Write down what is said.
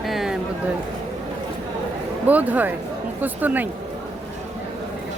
হ্যাঁ, বোধ হয় মুখস্থ নাই।